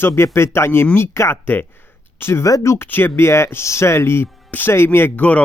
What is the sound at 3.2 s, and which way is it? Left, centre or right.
Speech, left.